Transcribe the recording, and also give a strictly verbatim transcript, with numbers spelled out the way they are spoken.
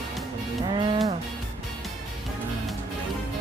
อ้าว